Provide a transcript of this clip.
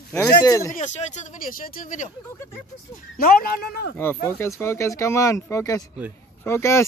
Let me see it. Show it to the video, show it to the video, show it to the video. No, no, no, no. Oh, focus, focus, come on, focus. Focus.